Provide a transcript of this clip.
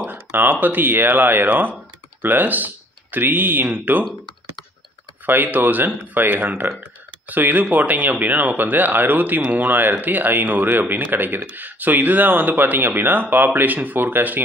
47,000 plus 3 into 5,500. So இது போட்டிங்க அப்படின்னா நமக்கு வந்து 63,500 அப்படின்னு கிடைக்குது. ஸோ இதுதான் வந்து பார்த்தீங்க அப்படின்னா பாப்புலேஷன் ஃபோர்காஸ்டிங்.